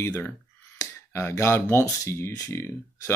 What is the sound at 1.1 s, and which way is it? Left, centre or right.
Speech, left.